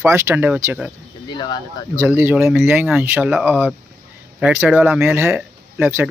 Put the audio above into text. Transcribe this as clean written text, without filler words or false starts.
Fast अंडे बच्चे करते हैं, जल्दी लगा लेता, जल्दी जोड़े मिल जाएंगे इंशाल्लाह। और राइट साइड वाला मेल है, लेफ्ट साइड।